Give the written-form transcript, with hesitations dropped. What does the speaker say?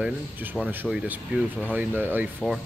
Ireland. Just want to show you this beautiful Hyundai i40.